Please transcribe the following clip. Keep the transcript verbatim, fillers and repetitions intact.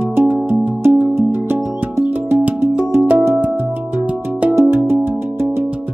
(no speech)